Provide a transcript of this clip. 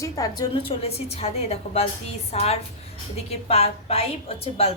তার জন্য চলে এসেছি ছাদে। দেখো বালতি, সার্ফ, এদিকে পাইপ হচ্ছে বালতি।